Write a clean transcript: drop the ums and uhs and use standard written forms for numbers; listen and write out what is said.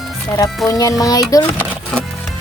Sarap po niyan, mga idol.